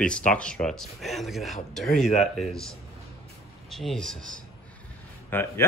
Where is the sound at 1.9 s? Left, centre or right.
Left.